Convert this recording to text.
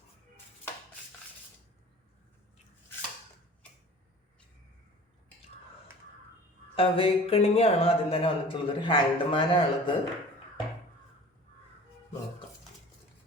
Awakening ആണ് ആദ്യം തന്നെ വന്നിട്ടുള്ളത്. ഒരു ഹാങ്ഡ് മാൻ ആണിത്. നോക്കാം.